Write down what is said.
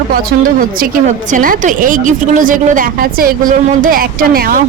পছন্দ হচ্ছে কি হচ্ছে না। তো এই গিফটগুলো যেগুলো দেখাচ্ছে এগুলোর মধ্যে একটা নেওয়া।